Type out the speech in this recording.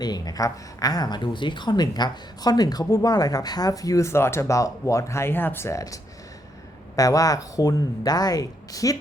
เองนะครับมาดูซิข้อ 1 ครับ ข้อ 1 เขาพูดว่าอะไรครับ Have you thought about what I have said? แปลว่าคุณได้คิด